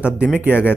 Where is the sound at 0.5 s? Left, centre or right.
Left.